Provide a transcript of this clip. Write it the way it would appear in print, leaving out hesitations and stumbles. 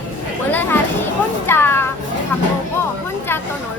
원래 해리 혼자 밥 먹고 혼자 또 놀.